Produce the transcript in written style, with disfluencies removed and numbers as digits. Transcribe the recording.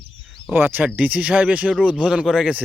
ও আচ্ছা, ডিসি সাহেব এসে ওটা উদ্বোধন করে গেছে।